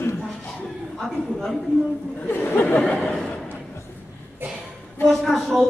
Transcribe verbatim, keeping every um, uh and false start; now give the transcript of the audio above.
А ты куда? Ложка шел.